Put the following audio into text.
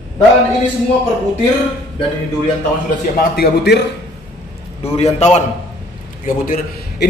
Dan ini semua per butir. Dan ini durian tawan sudah siap makan 3 butir. Durian tawan 3 butir. Ini.